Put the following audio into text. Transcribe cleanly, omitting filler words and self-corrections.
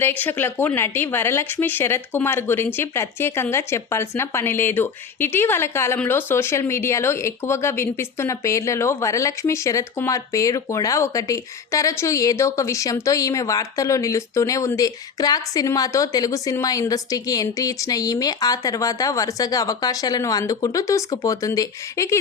ప్రేక్షకులకు నటి వరలక్ష్మి శరత్ కుమార్ గురించి ప్రత్యేకంగా చెప్పాల్సిన పని లేదు. ఇటీవల కాలంలో సోషల్ మీడియాలో ఎక్కువగా వినిపిస్తున్న పేర్లలో వరలక్ష్మి శరత్ కుమార్ పేరు కూడా ఒకటి. తరచూ ఏదో ఒక విషయంతో ఈమె వార్తల్లో నిలుస్తూనే ఉంది. క్రాక్ సినిమాతో తెలుగు సినిమా ఇండస్ట్రీకి ఎంట్రీ ఇచ్చిన ఈమె ఆ తర్వాత వరుసగా అవకాశాలను అందుకుంటూ దూసుకుపోతుంది. ఇక.